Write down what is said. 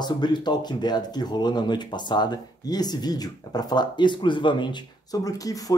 Sobre o Talking Dead que rolou na noite passada, e esse vídeo é para falar exclusivamente sobre o que foi.